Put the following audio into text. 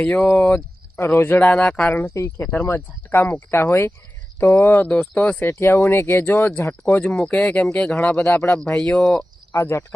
ભાઈઓ રોજડાના કારણથી ખેતરમાં ઝટકા મૂકતા હોય તો દોસ્તો, શેઠિયાઓને કહેજો ઝટકો જ મૂકે, કેમ કે ઘણા બધા આપણા ભાઈઓ આ ઝટકા.